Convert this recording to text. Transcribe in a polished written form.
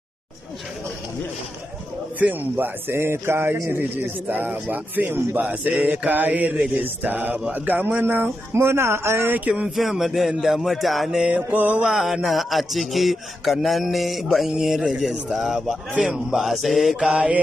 Fim ba sai ka yi rijista ba, fim ba sai ka yi rijista ba. Ga muna muna aikin fim ɗin da mutane kowa na a ciki, kanan ne ban yi rijista ba. Fim ba sai ka yi.